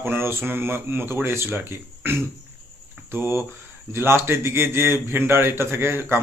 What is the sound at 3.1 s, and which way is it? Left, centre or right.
A man's voice, right.